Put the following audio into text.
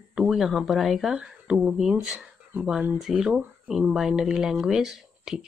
2 यहाँ पर आएगा, 2 means 1 0 in binary language, ठीक।